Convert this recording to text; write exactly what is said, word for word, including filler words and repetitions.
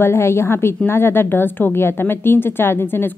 है। यहाँ पे इतना ज़्यादा डस्ट हो गया था, मैं तीन से चार दिन से।